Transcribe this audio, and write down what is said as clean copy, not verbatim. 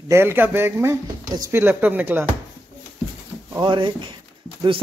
Del का bag में HP laptop निकला और एक दूसरा।